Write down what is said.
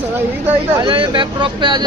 इधर इधर। आ जाइए, बैकड्रॉप पे आ जाइए।